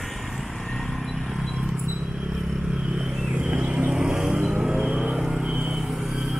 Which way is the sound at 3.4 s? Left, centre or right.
Right.